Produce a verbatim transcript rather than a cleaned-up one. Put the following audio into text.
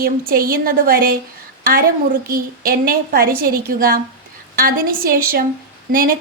ചെയ്യുന്നതുവരെ അരമുറുക്കി എന്നെ പരിചരിക്കുക. അതിനുശേഷം നിനക്ക്.